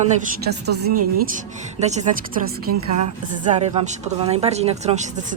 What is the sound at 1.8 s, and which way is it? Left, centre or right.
Speech, right.